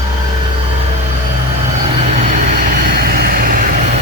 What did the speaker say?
(no speech)